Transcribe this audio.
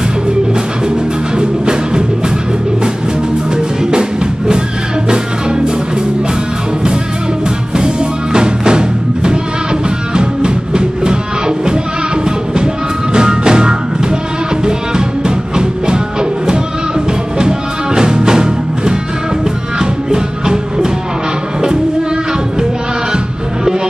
(no speech)